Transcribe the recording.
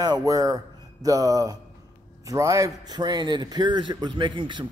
Where the drivetrain, it appears it was making some